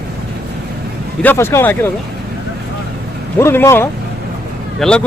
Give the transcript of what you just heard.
ಇದೇ ಫಸ್ಟ್ ಕಾರಣ ಹಾಕಿರೋದು? ಮೂರು ನಿಮ್ಮ ಅಣ್ಣ ಎಲ್ಲಕ್ಕೂ.